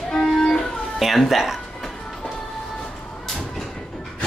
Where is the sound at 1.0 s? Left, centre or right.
Centre.